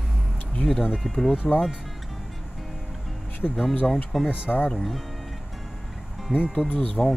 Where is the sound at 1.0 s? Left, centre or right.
Centre.